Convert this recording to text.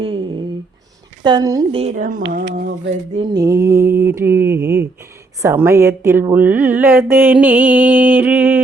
தந்திரமாவது நீரு, சமயத்தில் உள்ளது நீரு.